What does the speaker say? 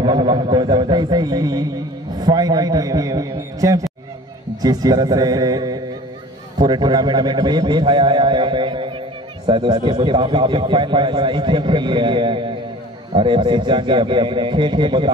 2023 की final team champion. जिस तरह से पूरे टूर्नामेंट में खेल दिखाया है, शायद उसके मुताबिक फाइनल मैच नहीं खेल रही है और एफसी जांगी अपने खेल के मुताबिक।